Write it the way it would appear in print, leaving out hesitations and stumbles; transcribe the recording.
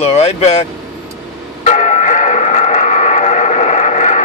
Right back.